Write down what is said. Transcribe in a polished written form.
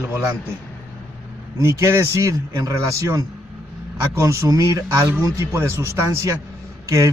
Volante. Ni qué decir en relación a consumir algún tipo de sustancia que